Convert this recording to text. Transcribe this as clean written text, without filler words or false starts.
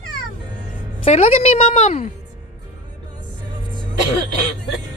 Say, look at me, mom.